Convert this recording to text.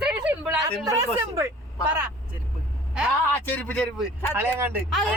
Simple. അത്ര simple. പറ. ചെരുപ്പ്. ആ, ചെരുപ്പ്, ചെരുപ്പ് അളയാൻ കണ്ട്. അത്.